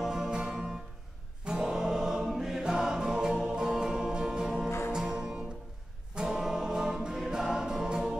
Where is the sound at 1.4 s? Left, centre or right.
Centre.